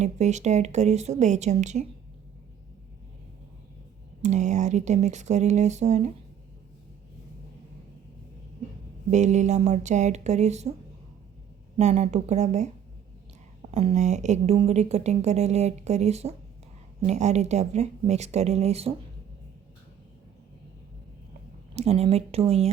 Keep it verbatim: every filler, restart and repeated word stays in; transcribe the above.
Paste add કરીશું બે ચમચી ને આ રીતે મિક્સ કરી લઈશું. એને બે લીલા મરચાં એડ કરીશું, નાના ટુકડા બે, અને એક ડુંગળી કટિંગ કરેલી એડ કરીશું અને આ રીતે આપણે મિક્સ કરી લઈશું. અને મીઠું અહીંયા.